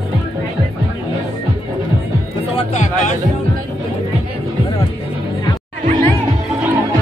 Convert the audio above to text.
कसं वाटतं आकाश?